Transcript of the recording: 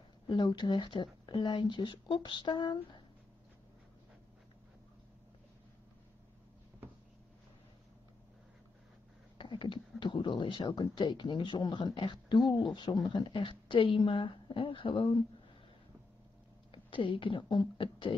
Loodrechte lijntjes opstaan. Kijk, het droedel is ook een tekening zonder een echt doel of zonder een echt thema. Hè? Gewoon tekenen om het tekenen.